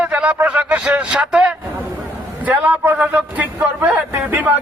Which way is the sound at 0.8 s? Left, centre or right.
Centre.